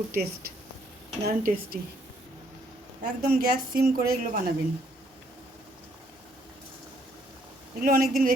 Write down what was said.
Test, দারুণ tasty. একদম gas সিম করে এগুলো বানাবেন। এগুলো অনেকদিন।